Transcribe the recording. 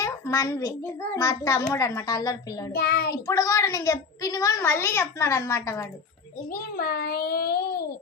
మన్వి, మా తమ్ముడు అనమాట, అల్లరి పిల్లాడు. ఇప్పుడు కూడా నేను చెప్పింది కూడా మళ్ళీ చెప్తున్నాడు అనమాట వాడు. ఇది మా.